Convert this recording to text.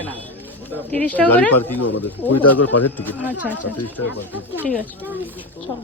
30 টাকা করে পার্কিং আমাদের 20 টাকা করে per head ticket. আচ্ছা আচ্ছা, 30 টাকা পার্কিং। ঠিক আছে, চলো।